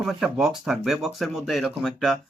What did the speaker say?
একটা বক্স থাকবে, বক্সের মধ্যে এরকম একটা